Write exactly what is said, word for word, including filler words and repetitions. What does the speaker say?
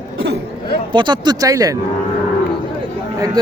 পঁচাত্তর চাইলেন। একদম।